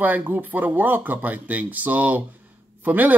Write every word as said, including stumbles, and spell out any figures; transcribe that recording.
Group for the World Cup, I think. So familiar.